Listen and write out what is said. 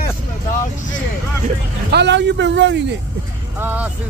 Dog shit. How long you been running it? Since